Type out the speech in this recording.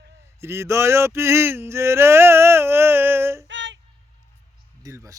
হৃদয় পিঞ্জরে। দিলবাস।